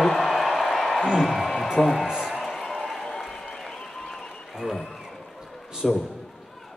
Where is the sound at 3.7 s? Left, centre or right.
Centre.